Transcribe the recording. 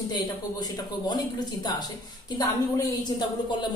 এটা করবো সেটা করবো, অনেকগুলো চিন্তা আসে। কিন্তু আমি বলি এই চিন্তাগুলো করলে।